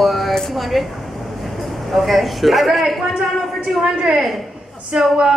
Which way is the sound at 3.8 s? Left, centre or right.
Right.